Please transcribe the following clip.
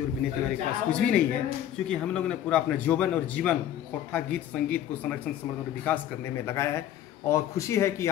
और विनय तिवारी के पास कुछ भी नहीं है, क्योंकि हम लोगों ने पूरा अपना यौवन और जीवन खोरठा गीत संगीत को संरक्षण, संवर्धन और विकास करने में लगाया है। और खुशी है कि।